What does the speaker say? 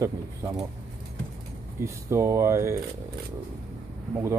Utakmicu, samo isto mogu da